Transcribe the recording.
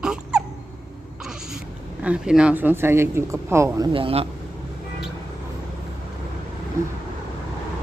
อ่ะพี่น้องสงสัยอยากอยู่กับพ่อนะเพียงเนาะ